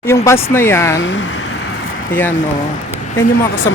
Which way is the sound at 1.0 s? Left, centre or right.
Left.